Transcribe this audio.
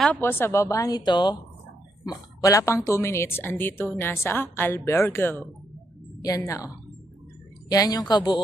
Tapos sa baba nito, wala pang 2 minutes, andito na sa Albergo. Yan na oh. Yan yung kabuo.